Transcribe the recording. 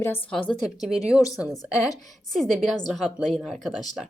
Biraz fazla tepki veriyorsanız eğer siz de biraz rahatlayın arkadaşlar.